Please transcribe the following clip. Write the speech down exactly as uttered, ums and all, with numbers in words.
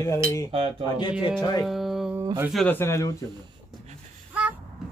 Eto. A gdje ti je čaj? Ali čuo da se naljutio bio.